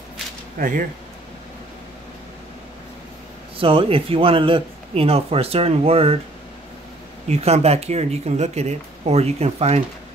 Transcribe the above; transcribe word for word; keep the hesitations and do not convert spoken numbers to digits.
Right here. So if you want to look, you know, for a certain word, you come back here and you can look at it, or you can find.